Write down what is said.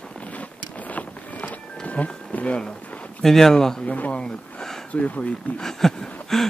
没电了。没电了。阳光的最后一滴。